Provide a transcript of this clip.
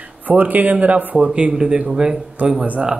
4K के अंदर आप 4K video देखोगे तो ही मज़ा।